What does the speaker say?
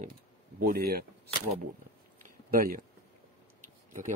более свободно. Далее, как я